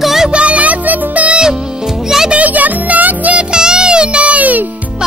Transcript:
Cội hoa lá xinh tươi lại bị dẫm nát như thế này.